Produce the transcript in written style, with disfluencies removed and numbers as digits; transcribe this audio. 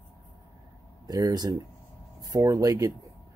There's an four-legged